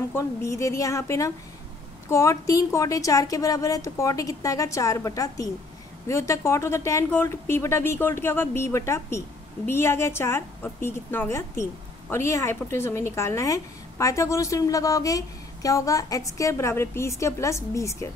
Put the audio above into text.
कोण बी दे दिया यहाँ पे ना, cot 3 cot A 4 के बराबर है, तो कॉट ए कितना आएगा 4/3। वे होता है कॉट होता है टेन का उल्ट पी बटा बी का उल्ट क्या होगा बी बटा पी, बी आ गया 4 और पी कितना हो गया 3, और ये हाइपोटेन्यूज हमें निकालना है। पाइथागोरस थ्योरम लगाओगे क्या होगा, एच स्क्वायर बराबर P square plus B square.